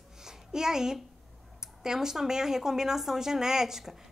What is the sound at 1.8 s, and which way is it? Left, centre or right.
A woman's voice, centre.